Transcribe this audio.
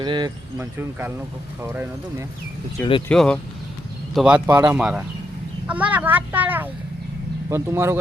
Manchurian કાલનું ખવડાવ્યું નહોતું મેં, તો ચેડે થયો હો તો વાત પાડા મારા. અમારા ભાત પાડા. પણ તું મારો.